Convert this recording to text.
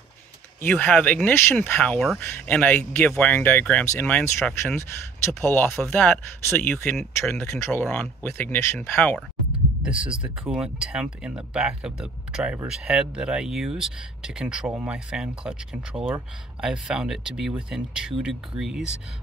You have ignition power, and I give wiring diagrams in my instructions to pull off of that so you can turn the controller on with ignition power. This is the coolant temp in the back of the driver's head that I use to control my fan clutch controller. I've found it to be within 2 degrees.